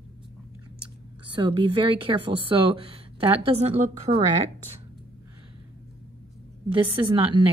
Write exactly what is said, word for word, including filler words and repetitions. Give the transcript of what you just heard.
So be very careful. So that doesn't look correct. This is not negative.